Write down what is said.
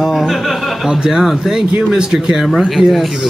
All down. Thank you, Mr. Camera. Yeah, thank you,